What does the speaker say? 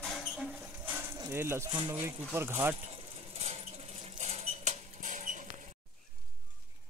ये लक्ष्मण डोंगरी के ऊपर घाट।